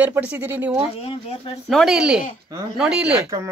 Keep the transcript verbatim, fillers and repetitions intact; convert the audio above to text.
ಬೇರ್ಪಡಿಸಿದಿರಿ ನೀವು? ನೋಡಿ ಇಲ್ಲಿ, ನೋಡಿ ಇಲ್ಲಿ.